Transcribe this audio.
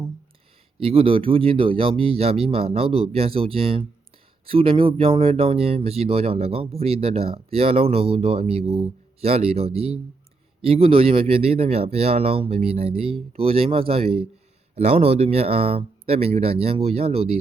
င်း၊ ဤကုသိုလ်ထူးကြီးသို့ရောက်ပြီးရပြီးမှ နောက်သို့ပြန်ဆုတ်ခြင်း၊ ဆုတစ်မျိုးပြောင်းလဲတောင်းခြင်းမရှိသောကြောင့်၎င်း ဗောဓိသတ္တဘုရားလောင်းတော်ဟူသောအမည်ကိုရလေတော့သည်။ ဤကုသိုလ်ကြီးမဖြစ်သေးသမျှ ဘုရားအလောင်းမမည်နိုင်သေး။ ထိုအချိန်မှစ၍ အလောင်းတော်သူမြတ်အား သဗ္ဗညုတဉာဏ်ကိုရလိုသည့်